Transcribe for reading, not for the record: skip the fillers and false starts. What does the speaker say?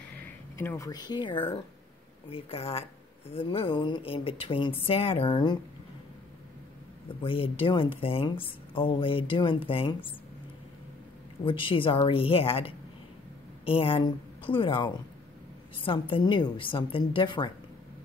And over here, we've got the moon in between Saturn, the way of doing things, old way of doing things, which she's already had, and Pluto, something new, something different.